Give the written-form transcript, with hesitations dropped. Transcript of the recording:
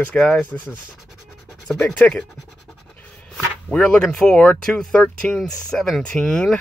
This, guys, it's a big ticket. We are looking for 213.17.